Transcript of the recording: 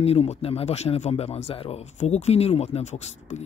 Rumot? Nem, hát vasárnap van, be van zárva. Fogok vinni rumot? Nem fogsz.